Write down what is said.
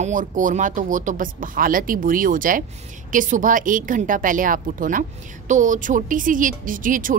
और कोरमा, तो वो तो बस हालत ही बुरी हो जाए कि सुबह 1 घंटा पहले आप उठो ना। तो छोटी सी ये।